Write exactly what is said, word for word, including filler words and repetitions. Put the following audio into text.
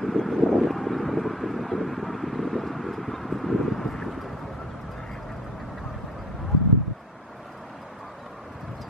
(no speech)